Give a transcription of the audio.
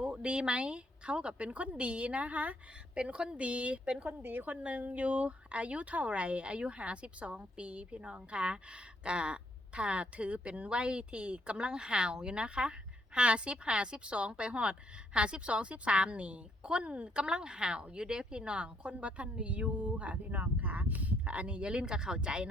ดีไหม เขาก็เป็นคนดีนะคะ เป็นคนดี เป็นคนดีคนหนึ่งอยู่ อายุเท่าไหร่ อายุ52 ปีพี่น้องคะก็ถ้าถือเป็นวัยที่กำลังห่าวอยู่นะคะ50 52ไปฮอด52 13นี่ คนกำลังห่าวอยู่เด้พี่น้อง คนบ่ทันได้อยู่ค่ะพี่น้องคะอันนี้ยายลินก็เข้าใจ